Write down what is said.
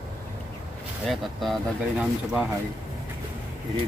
Ayan, at dadalhin namin sa bahay.